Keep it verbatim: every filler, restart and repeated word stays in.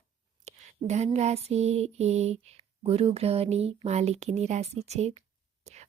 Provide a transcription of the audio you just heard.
ધન રાશિ એ ગુરુ ગ્રહની માલિકીની રાશિ છે.